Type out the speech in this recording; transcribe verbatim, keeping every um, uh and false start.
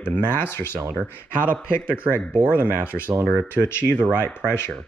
The master cylinder, how to pick the correct bore of the master cylinder to achieve the right pressure.